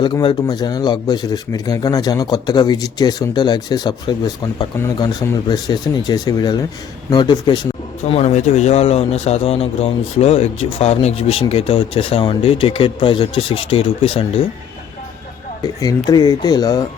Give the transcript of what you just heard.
Welcome back to my channel lock by Suresh. మీరు కనుక నా ఛానల్ కొత్తగా విజిట్ చేస్తుంటే లైక్ చేసి సబ్స్క్రైబ్ చేసుకోండి. పక్కన ఉన్న గంట సింబల్ ప్రెస్ చేసి నేను చేసే వీడియోని నోటిఫికేషన్. సో మనమైతే విజయవాడలో ఉన్న శాతవాహన గ్రౌండ్స్లో ఫారెన్ ఎగ్జిబిషన్కి అయితే వచ్చేసామండి. టికెట్ ప్రైస్ వచ్చి 60 రూపీస్ అండి. ఎంట్రీ అయితే ఇలా.